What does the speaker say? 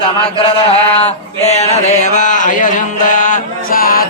సమగ్రతః తేన దేవా అయజంత. సా.